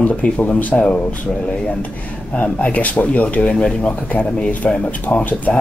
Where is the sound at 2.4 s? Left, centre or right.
Left.